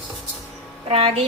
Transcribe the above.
Ragi.